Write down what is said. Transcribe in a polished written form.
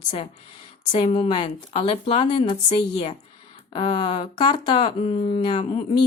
цей момент, але плани на це є. Карта.